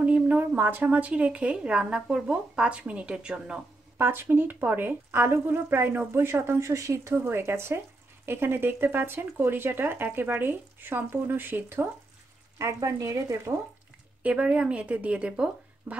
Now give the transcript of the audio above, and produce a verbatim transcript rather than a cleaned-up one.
সর্বনিম্নর মাঝামাঝি রেখে রান্না করব পাঁচ মিনিটের জন্য। পাঁচ মিনিট পরে আলুগুলো প্রায় নব্বই শতাংশ সিদ্ধ হয়ে গেছে। এখানে দেখতে পাচ্ছেন কলিজাটা একেবারেই সম্পূর্ণ সিদ্ধ। একবার নেড়ে দেব। এবারে আমি এতে দিয়ে দেব।